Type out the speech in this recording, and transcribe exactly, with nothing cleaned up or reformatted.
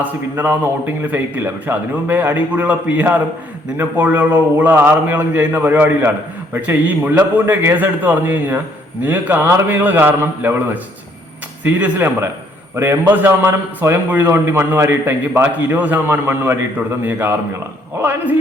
Last വിന്നറാവുന്ന വോട്ടിങ്ങിൽ fake ഇല്ല. പക്ഷെ അതിനു മുമ്പേ അടി കൂടിയുള്ള പി ആറും നിന്നെപ്പോലെയുള്ള ഊള ആർമികളും ചെയ്യുന്ന പരിപാടിയിലാണ്. പക്ഷെ ഈ മുല്ലപ്പൂവിന്റെ കേസ് എടുത്ത് പറഞ്ഞു കഴിഞ്ഞാൽ നിങ്ങൾക്ക് ആർമികൾ കാരണം ലെവൽ നശിച്ചു. സീരിയസ്ലി ഞാൻ പറയാം, ഒരു എൺപത് ശതമാനം സ്വയം കുഴി തോണ്ടി മണ്ണ് വാരിയിട്ടെങ്കിൽ ബാക്കി ഇരുപത് ശതമാനം മണ്ണ് വാരി ഇട്ട് കൊടുത്താൽ നിങ്ങൾക്ക് ആർമികളാണ്. ഉള്ള അതിന്.